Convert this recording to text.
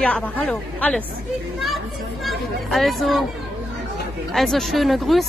Ja, aber hallo, alles. Also schöne Grüße.